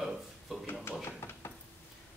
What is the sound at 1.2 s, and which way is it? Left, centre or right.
Dishes, left.